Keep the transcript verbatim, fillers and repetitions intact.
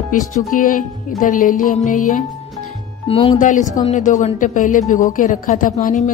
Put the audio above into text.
पिस चुकी है। इधर ले ली हमने ये मूंग दाल, इसको हमने दो घंटे पहले भिगो के रखा था पानी में।